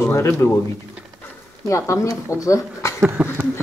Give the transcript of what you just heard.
Można ryby łowić. Ja tam nie wchodzę.